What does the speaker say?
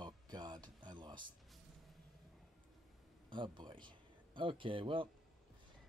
Oh, God, I lost. Oh, boy. Okay, well,